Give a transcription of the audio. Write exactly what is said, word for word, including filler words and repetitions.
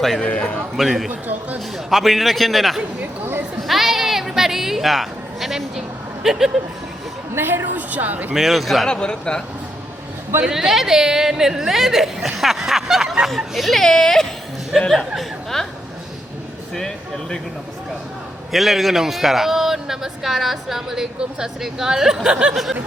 ಇದೆ ಬಂದಿದ್ವಿ. आप ಇಂಟ್ರಡಕ್ಷನ್ ದೇನಾ. Hi everybody. ಹಾಂ. M M G. Mehroz Javed. ಮೇರೋಸ್. Kannada ಬರುತ್ತಾ? ಇಲ್ಲೇದೆ, ನಿಲ್ಲೇದೆ, ಇಲ್ಲೇ. ಹಾ? ಸೇ ಎಲ್ರಿಗೂ ನಮಸ್ಕಾರ. ಎಲ್ಲರಿಗೂ ನಮಸ್ಕಾರ. ಓ, ನಮಸ್ಕಾರ, ಅಸ್ಸಲಾಮ್ ಅಲೈಕುಮ್, ಸತ್ ಶ್ರೀ ಅಕಾಲ್.